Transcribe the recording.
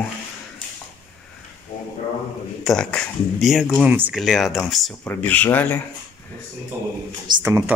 Так, беглым взглядом все пробежали.